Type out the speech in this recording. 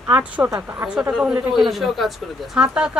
800 টাকা। 800 টাকা হলে এটা কেনা যাবে। কাজ করে দেয়। হাতা।